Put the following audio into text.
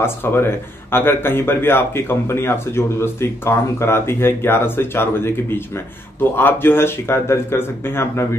खास खबर है, अगर कहीं पर भी आपकी कंपनी आपसे जोर जबरदस्ती काम कराती है 11 से 4 बजे के बीच में, तो आप जो है शिकायत दर्ज कर सकते हैं। अपना।